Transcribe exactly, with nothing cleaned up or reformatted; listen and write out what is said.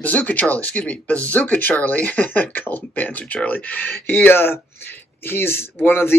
Bazooka Charlie, excuse me, Bazooka Charlie. Call him Panzer Charlie. He uh, he's one of the.